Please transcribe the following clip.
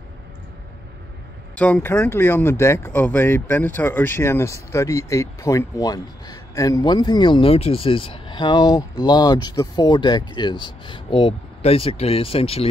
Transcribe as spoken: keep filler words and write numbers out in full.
So I'm currently on the deck of a Beneteau Oceanis thirty-eight point one, and one thing you'll notice is how large the foredeck is, or basically essentially